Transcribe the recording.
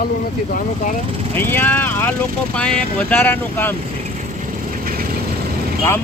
ચાલુ નથી, તો આનું કારણ? અહીંયા આ લોકો પાસે એક વધારાનું કામ છે. ગામ.